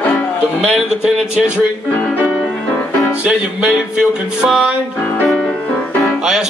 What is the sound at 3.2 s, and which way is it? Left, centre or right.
Music, centre.